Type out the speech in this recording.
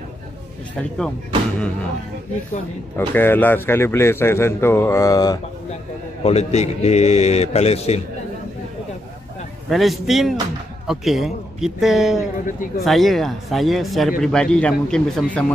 Telekom. Okey, last sekali boleh saya sentuh politik di Palestin. Palestin, okey, saya secara peribadi dan mungkin bersama-sama.